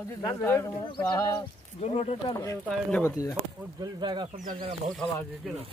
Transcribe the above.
स्वाहा। जल जाएगा, सब जल जाएगा, बहुत हवा दीजिए ना।